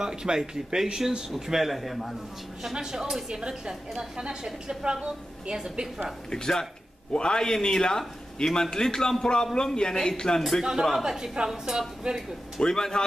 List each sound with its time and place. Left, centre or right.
0.0 s a man's voice: centre
2.7 s a man's voice: centre
5.5 s a man's voice: centre
6.3 s a man's voice: centre
10.6 s speech: centre
11.1 s a man's voice: centre
12.5 s a man's voice: centre